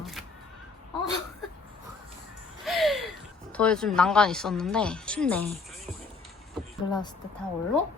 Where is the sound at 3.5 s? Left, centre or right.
Centre.